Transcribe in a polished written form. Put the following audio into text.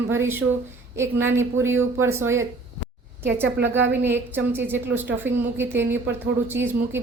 ભરીશું. એક નાની પૂરી ઉપર સોયા કેચઅપ લગાવીને 1 ચમચી જેટલું સ્ટફિંગ મૂકી તેની ઉપર થોડું ચીઝ મૂકી.